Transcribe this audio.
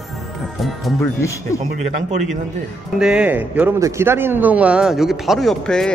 범블비? 네, 범블비가 땅벌이긴 한데. 근데 여러분들 기다리는 동안 여기 바로 옆에